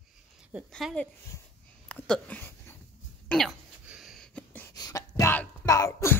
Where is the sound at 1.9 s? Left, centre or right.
Centre.